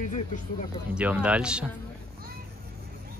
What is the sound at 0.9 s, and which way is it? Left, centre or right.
Speech, centre.